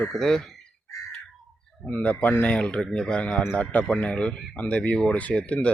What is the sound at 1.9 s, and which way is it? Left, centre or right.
Speech, left.